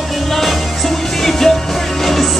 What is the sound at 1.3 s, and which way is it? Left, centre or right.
Music, centre.